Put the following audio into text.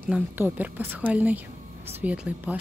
Нам топпер пасхальный, светлый.